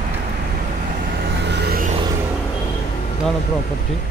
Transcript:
ഇതാണ് പ്രോപ്പർട്ടി.